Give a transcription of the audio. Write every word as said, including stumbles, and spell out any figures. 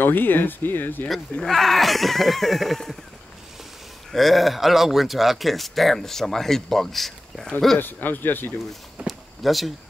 Oh, he is. He is. Yeah. He knows. Yeah, I love winter. I can't stand the summer. I hate bugs. How's Jesse, how's Jesse doing? Jesse?